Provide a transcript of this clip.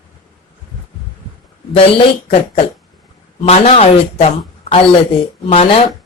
வெள்ளை கற்கள் மன அழுத்தம் அல்லது மன.